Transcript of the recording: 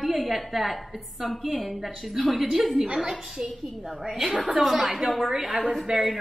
Idea yet that it's sunk in that she's going to Disney World. I'm like shaking though right now. So am I. Don't worry. I was very nervous.